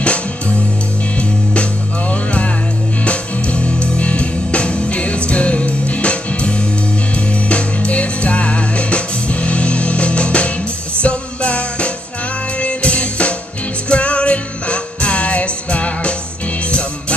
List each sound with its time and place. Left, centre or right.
1.5 s music: left